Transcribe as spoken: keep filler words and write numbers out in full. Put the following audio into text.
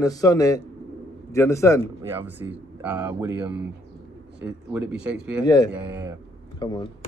A sonnet. Do you understand? Yeah, obviously, uh, William. Would it be Shakespeare? Yeah. Yeah, yeah, yeah. Come on.